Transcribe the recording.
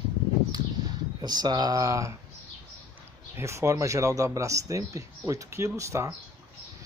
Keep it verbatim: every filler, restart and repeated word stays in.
Essa reforma geral da Brastemp, oito quilos, tá?